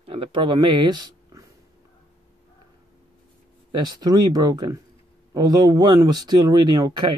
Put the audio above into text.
And the problem is, there's three broken, although one was still reading okay.